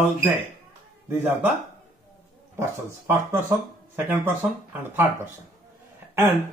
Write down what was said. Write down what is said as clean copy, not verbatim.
They. These are the persons. First person, second person and third person. And